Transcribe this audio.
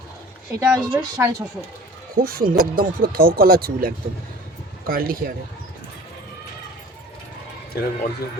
এটা আসবে 650। খুব সুন্দর, একদম পুরো থকলা চুল, একদম কার্লি হেয়ারের। এটা অরিজিনাল।